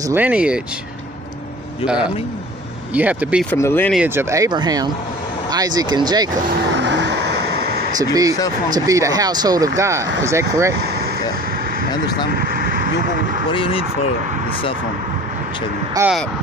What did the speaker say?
Lineage. You got me? You have to be from the lineage of Abraham, Isaac, and Jacob to be the household of God. Is that correct? Yeah, I understand. What do you need for the cell phone? Check.